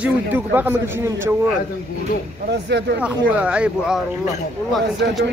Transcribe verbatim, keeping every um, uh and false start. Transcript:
يجيو يدوك باقي ما قلتي لهم حتى والو. راه زادوا. أخويا عيب وعار والله والله. كنت.